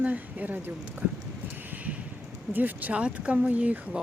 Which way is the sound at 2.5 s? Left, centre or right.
Right.